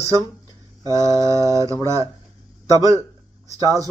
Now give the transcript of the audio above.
നമ്മുടെ തമിഴ് സ്റ്റാർസ്.